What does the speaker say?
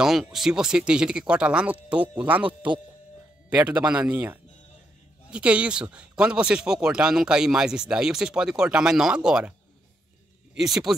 Então, se você tem gente que corta lá no toco, perto da bananinha. O que que é isso? Quando vocês for cortar, não cair mais esse daí, vocês podem cortar, mas não agora. E se